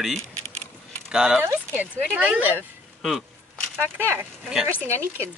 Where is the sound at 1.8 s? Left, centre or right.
Right.